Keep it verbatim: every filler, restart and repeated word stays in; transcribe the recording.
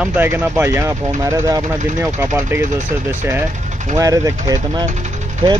हम तय ना भाई यहाँ फोन आ रहे थे अपना बिन्ने होका पार्टी के जो सदस्य है वो आ रहे थे खेत में। खेत।